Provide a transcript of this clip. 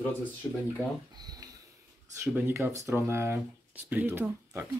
Drodze z Szybenika w stronę Splitu. Tak.